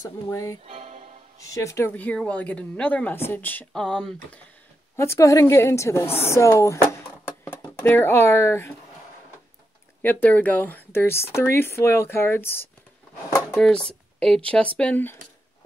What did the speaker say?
Something away. Shift over here while I get another message. Let's go ahead and get into this. So there are, yep, there we go. There's 3 foil cards. There's a Chespin.